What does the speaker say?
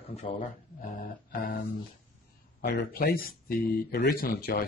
Controller, and I replaced the original joystick.